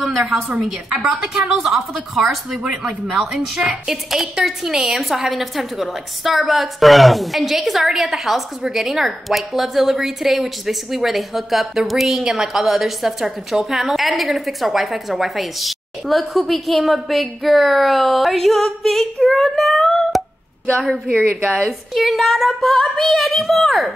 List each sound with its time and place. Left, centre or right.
0.2 s a woman's voice: right
0.9 s a woman's voice: centre
2.5 s a woman's voice: centre
21.5 s a woman's voice: centre